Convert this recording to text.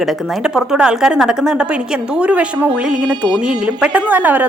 കിടക്കുന്നത്. അതിന്റെ പുറത്തൂടെ ആൾക്കാർ നടക്കുന്നത് കണ്ടപ്പോൾ എനിക്ക് എന്തോ ഒരു വിഷമം ഉള്ളിൽ ഇങ്ങനെ തോന്നിയെങ്കിലും പെട്ടെന്ന് തന്നെ അവർ.